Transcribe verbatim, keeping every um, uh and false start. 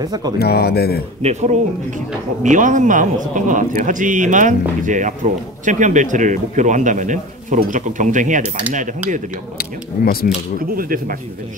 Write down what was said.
했었거든요. 아, 네네. 네, 서로 이렇게 뭐 미워하는 마음은 없었던 것 같아요. 하지만 이제 앞으로 챔피언 벨트를 목표로 한다면은 서로 무조건 경쟁해야 될, 만나야 될 상대들이었거든요. 맞습니다. 그 부분에 대해서 말씀 좀 해주시죠.